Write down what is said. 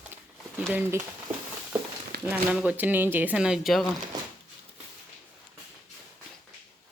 ఇదండి లండన్కి వచ్చి నేను చేసిన ఉద్యోగం.